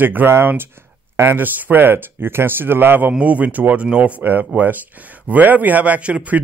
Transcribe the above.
The ground and the spread. You can see the lava moving toward the northwest, where we have actually